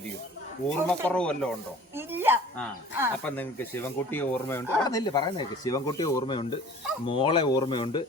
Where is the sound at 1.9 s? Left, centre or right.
Centre.